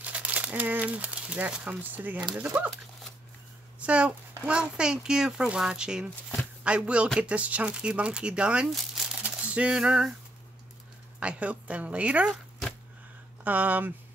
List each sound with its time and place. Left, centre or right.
0.0 s a woman's voice: centre
3.8 s speech: centre
9.2 s a sound: centre
11.1 s a woman's voice: centre
13.4 s speech: right